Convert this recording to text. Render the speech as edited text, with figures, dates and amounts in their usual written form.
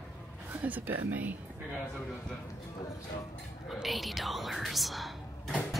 There's a bit of me. $80.